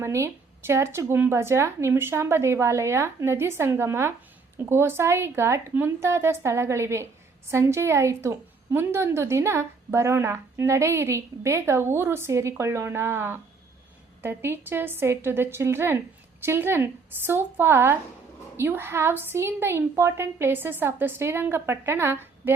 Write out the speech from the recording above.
ಮನೆ, ಚರ್ಚ್, ಗುಂಬಜ, ನಿಮಿಷಾಂಬ ದೇವಾಲಯ, ನದಿ ಸಂಗಮ, ಗೋಸಾಯಿ ಘಾಟ್ ಮುಂತಾದ ಸ್ಥಳಗಳಿವೆ. ಸಂಜೆಯಾಯಿತು. ಮುಂದೊಂದು ದಿನ ಬರೋಣ. ನಡೆಯಿರಿ, ಬೇಗ ಊರು ಸೇರಿಕೊಳ್ಳೋಣ. The teacher said to the children, "Children, so far you have seen the important places of the Srirangapatna.